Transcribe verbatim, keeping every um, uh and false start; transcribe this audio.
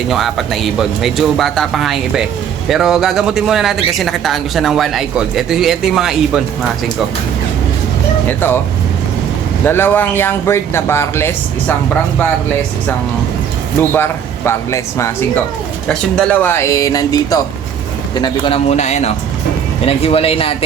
Yung apat na ibon. Medyo bata pa nga yung iba eh. Pero gagamutin muna natin kasi nakitaan ko siya ng one eye cold. Ito, ito yung mga ibon, mga singko. Ito oh. Dalawang young bird na barless, isang brown barless, isang blue bar barless, mga singko. Kasi yung dalawa eh nandito. Tinabi ko na muna, ayan oh. Pinaghiwalay natin.